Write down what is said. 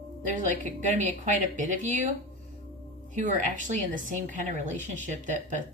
There's like going to be quite a bit of you who are actually in the same kind of relationship that, but